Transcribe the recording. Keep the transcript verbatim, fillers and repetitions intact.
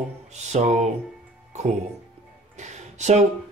So cool. So.